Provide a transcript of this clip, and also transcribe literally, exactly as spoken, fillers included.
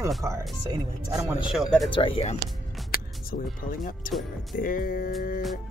The car. So anyways, I don't want to show it, but it's right here. So we're pulling up to it right there.